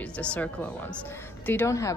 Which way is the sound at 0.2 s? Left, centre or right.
Centre.